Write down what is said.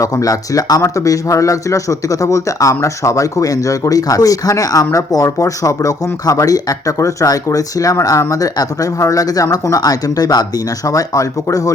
রকম লাগছিল। আমার তো বেশ ভালো লাগছিল। সত্যি কথা বলতে আমরা সবাই খুব এনজয় করেই খাচ্ছি। তো এখানে আমরা পরপর সব রকম খাবারই একটা করে ট্রাই করেছিলাম, আর আমাদের এতটাই ভালো লাগে যে আমরা কোনো আইটেমটাই বাদ দিই না, সবাই অল্প করে।